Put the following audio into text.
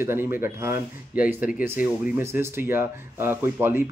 बच्चेदानी में गठान या इस तरीके से ओवरी में सिस्ट या कोई पॉलीप।